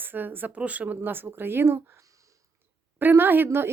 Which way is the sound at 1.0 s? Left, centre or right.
Right.